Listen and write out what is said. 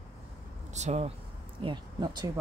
So, yeah, not too bad.